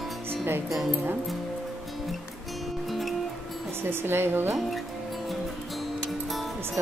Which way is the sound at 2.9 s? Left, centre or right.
Centre.